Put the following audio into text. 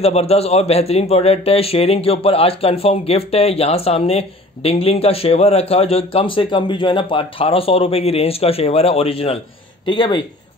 ज़बरदस्त और बेहतरीन प्रोडक्ट है। शेयरिंग के ऊपर आज कंफर्म गिफ्ट है। यहाँ सामने डिंगलिंग का शेवर रखा है जो कम से कम भी जो है ना 1800 रुपये की रेंज का शेवर है ओरिजिनल, ठीक है भाई।